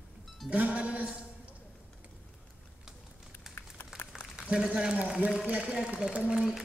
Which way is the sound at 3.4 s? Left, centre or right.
Centre.